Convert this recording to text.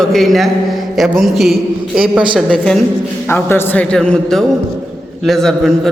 না। এবং কি এই পাশে দেখেন আউটার সাইডের মধ্যেও লেজার পেন্ট।